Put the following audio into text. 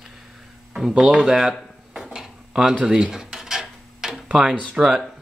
And below that, onto the pine strut.